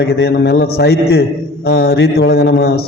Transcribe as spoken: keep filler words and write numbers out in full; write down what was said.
ಆಗಿದೆ. ನಮ್ಮೆಲ್ಲ ಸಾಹಿತ್ಯ ಆ, ರೀತಿ ಒಳಗೆ ನಮ್ಮ.